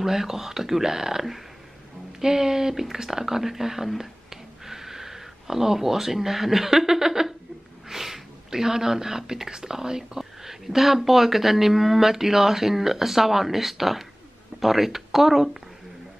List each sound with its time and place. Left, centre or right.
0.0 s speech: centre